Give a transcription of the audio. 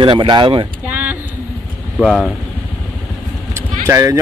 តែមួយដើមហ៎ ចា បាទចែក។